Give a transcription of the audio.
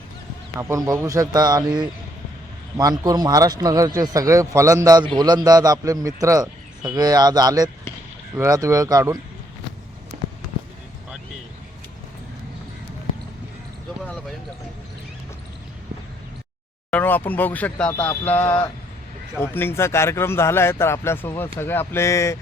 आपण बघू शकता आणि मानखुर्द महाराष्ट्र नगरचे सगळे फलंदाज, गोलंदाज, आपले मित्र सगळे आज आलेत वेळात वेळ काढून. मित्रांनो, आपण बघू शकता, आता आपला ओपनिंगचा कार्यक्रम झाला आहे, तर आपल्यासोबत सगळे आपले.